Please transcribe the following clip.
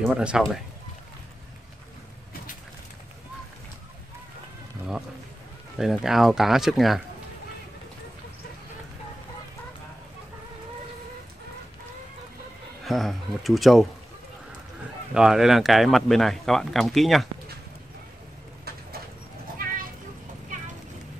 Phía mặt đằng sau này. Đó. Đây là cái ao cá trước nhà. Một chú trâu. Rồi đây là cái mặt bên này, các bạn cắm kỹ nha.